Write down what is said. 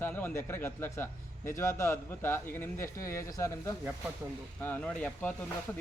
ಅಂದರೆ ಒಂದು ಎಕರೆಗೆ 10 ಲಕ್ಷ. ನಿಜವಾದ ಅದ್ಭುತ. ಈಗ ನಿಮ್ದು ಎಷ್ಟು ಏಜ್ ಸರ್ ನಿಮ್ಮದು? 71. ಹಾಂ, ನೋಡಿ, 71 ವರ್ಷದ.